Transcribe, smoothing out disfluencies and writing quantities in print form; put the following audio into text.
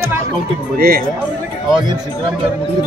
ಅಕೌಂಟಿಗೆ ಬಂದಿದೆ. ಅವಾಗೇನು ಸಿದ್ದರಾಮಯ್ಯ.